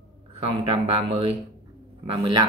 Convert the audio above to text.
030 35.